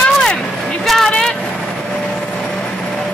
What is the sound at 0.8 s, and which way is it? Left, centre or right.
Vehicle, centre.